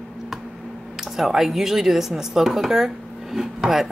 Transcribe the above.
So I usually do this in the slow cooker, but